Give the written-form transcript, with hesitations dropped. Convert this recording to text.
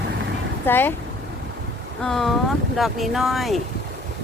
ใจ อ๋อ ดอกนี้น้อย